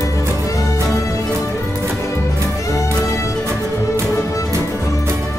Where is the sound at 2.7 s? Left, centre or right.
Left.